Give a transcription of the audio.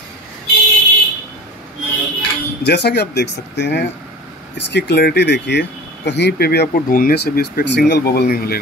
जैसा कि आप देख सकते हैं, इसकी क्लैरिटी देखिए, कहीं पे भी आपको ढूंढने से भी इस पर एक सिंगल बबल नहीं मिलेगा।